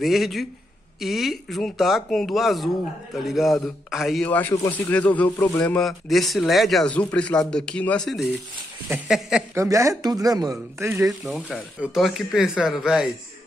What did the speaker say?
Verde e juntar com o do azul, tá ligado? Aí eu acho que eu consigo resolver o problema desse LED azul pra esse lado daqui não acender. Gambiarra é tudo, né, mano? Não tem jeito não, cara. Eu tô aqui pensando, véi.